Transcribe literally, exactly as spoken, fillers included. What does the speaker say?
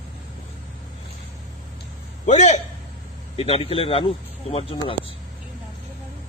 কই রে, এই নারিকেলের রানু তোমার জন্য রাখছি।